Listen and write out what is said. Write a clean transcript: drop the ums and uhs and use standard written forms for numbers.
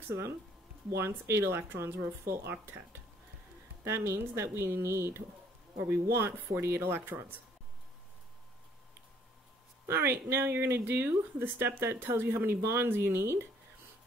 Of them wants 8 electrons or a full octet. That means that we need, or we want, 48 electrons. All right, now you're going to do the step that tells you how many bonds you need.